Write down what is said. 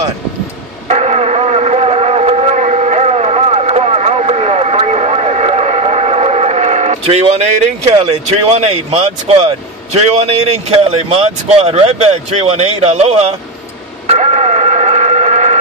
318 in Cali, 318 Mod Squad, 318 in Cali, Mod Squad, right back, 318, aloha.